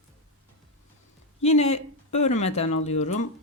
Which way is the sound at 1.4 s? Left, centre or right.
Centre.